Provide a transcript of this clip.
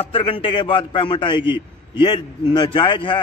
72 घंटे के बाद पेमेंट आएगी। ये नाजायज है।